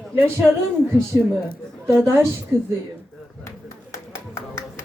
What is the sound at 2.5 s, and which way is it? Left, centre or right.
Speech, right.